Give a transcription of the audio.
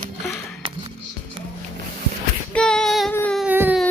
끝.